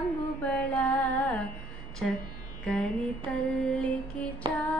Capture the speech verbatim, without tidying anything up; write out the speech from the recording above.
చక్కని తల్లికి.